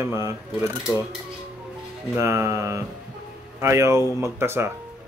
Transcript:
Tulad nito na ayaw magtasa.